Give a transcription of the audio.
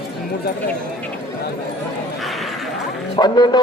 12వ.